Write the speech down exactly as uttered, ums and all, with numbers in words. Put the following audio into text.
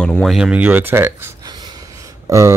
Gonna want him in your attacks. Uh,